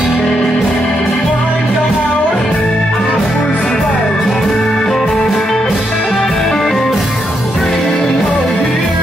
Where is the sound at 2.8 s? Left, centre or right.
Centre.